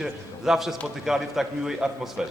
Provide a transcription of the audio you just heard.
Zawsze spotykali w tak miłej atmosferze.